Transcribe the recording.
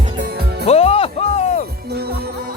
Ho, ho!